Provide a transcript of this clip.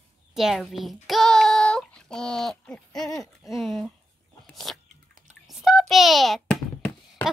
There we go. Stop it.